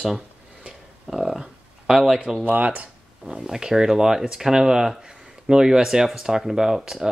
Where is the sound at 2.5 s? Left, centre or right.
Right.